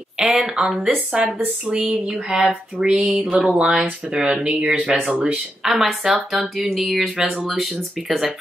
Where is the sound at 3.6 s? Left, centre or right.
Right.